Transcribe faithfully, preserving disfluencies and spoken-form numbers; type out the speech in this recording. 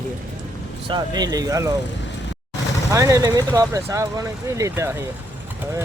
ચા પી લેવી. હાલો, ફાઇનલી મિત્રો, આપણે ચા પાણી પી લીધા છે. હવે.